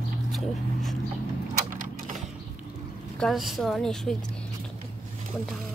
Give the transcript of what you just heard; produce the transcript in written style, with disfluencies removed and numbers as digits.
Guys, so